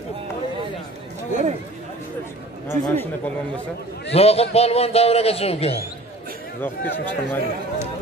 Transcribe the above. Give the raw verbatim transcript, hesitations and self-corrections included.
Ha, mana shunday polvon bo'lsa. Zohid polvon davraga chiqib. Zohidga hech kim chiqolmaydi.